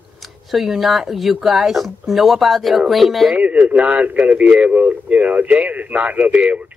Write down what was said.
So you guys know about the agreement? James is not going to be able, you know, James is not going to be able to.